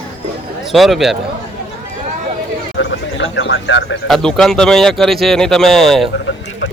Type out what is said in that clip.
100 રૂપિયા આપ્યા. આ દુકાન તમે અહીંયા કરી છે એની તમે?